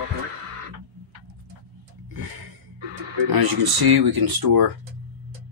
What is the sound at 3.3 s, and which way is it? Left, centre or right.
Speech, right.